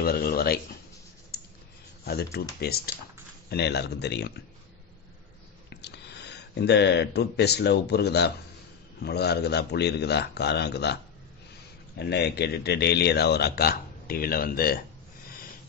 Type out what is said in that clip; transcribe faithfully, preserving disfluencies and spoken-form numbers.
இவர்கள் வரை அது டூத் பேஸ்ட் என்ன எல்லாருக்கும் தெரியும். இந்த டூத் பேஸ்ட்டில் உப்பு இருக்குதா, மிளகா இருக்குதா, புளி இருக்குதா, காரம் இருக்குதா என்ன கேட்டுட்டு டெய்லி ஏதாவது ஒரு அக்கா டிவியில் வந்து.